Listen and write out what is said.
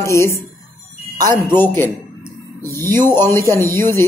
Is I'm broken. You only can use it.